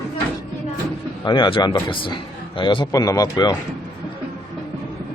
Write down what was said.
아니, 아직 안 바뀌었어. 아, 6번 남았고요.